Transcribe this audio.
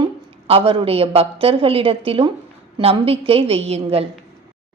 அவருடைய பக்தர்களிடத்திலும் நம்பிக்கை வையுங்கள்.